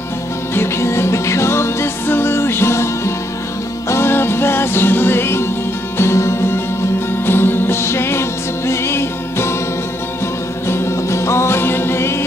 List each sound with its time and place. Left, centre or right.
0.6 s music: left
3.9 s music: left
10.7 s music: left